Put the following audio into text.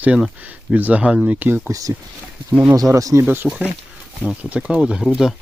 Частина від загальної кількості. Тому воно зараз ніби сухе. От така от груда.